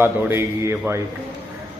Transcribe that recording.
दौड़ेगी ये बाइक।